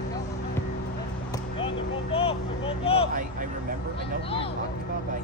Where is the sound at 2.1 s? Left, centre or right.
Centre.